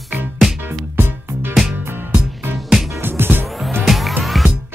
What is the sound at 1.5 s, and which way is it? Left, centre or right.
Music, centre.